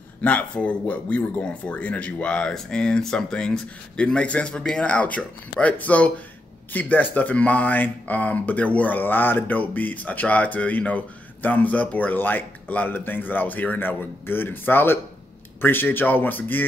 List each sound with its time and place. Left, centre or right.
0.2 s speech: centre